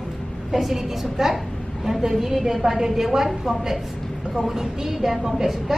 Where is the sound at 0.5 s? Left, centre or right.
Centre.